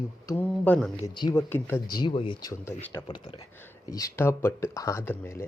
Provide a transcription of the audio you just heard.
ತುಂಬ ನನಗೆ ಜೀವಕ್ಕಿಂತ ಜೀವ ಹೆಚ್ಚು ಅಂತ ಇಷ್ಟಪಡ್ತಾರೆ. ಇಷ್ಟಪಟ್ಟು ಆದ ಮೇಲೆ.